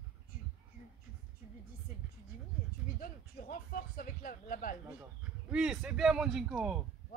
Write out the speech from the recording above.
Tu lui dis, tu dis oui et tu lui donnes, tu renforces avec la balle. Oui. Oui, c'est bien mon Jinko.